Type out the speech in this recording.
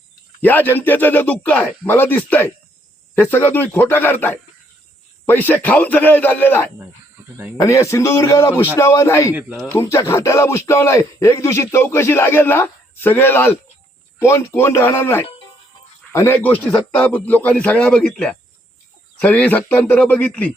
या जनतेचं जे दुःख आहे मला दिसतंय, हे सगळं तुम्ही खोटं करताय. पैसे खाऊन सगळं हे चाललेलं आहे. नाही, कुठं नाही. आणि या सिंधुदुर्गाला भूषणावा नाही, तुमच्या खात्याला भूषणावा नाही. एक दिवशी चौकशी लागेल ना, सगळे लाल, कोण कोण राहणार नाही. अनेक गोष्टी सत्ता लोकांनी सगळ्या बघितल्या, सगळी सत्तांतर बघितली.